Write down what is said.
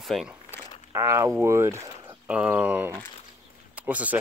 Thing. I would, what's the second?